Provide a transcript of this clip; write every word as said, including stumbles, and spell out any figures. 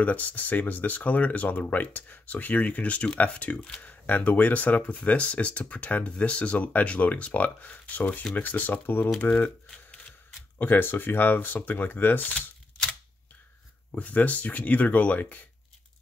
That's the same as this color is on the right. So here you can just do F two. And the way to set up with this is to pretend this is an edge loading spot. So if you mix this up a little bit, okay, so if you have something like this, with this, you can either go like